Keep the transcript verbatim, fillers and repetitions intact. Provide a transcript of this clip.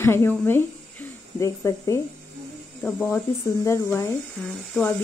आई हूँ मैं, देख सकते। तो बहुत ही सुंदर हुआ है। हाँ, तो अभी।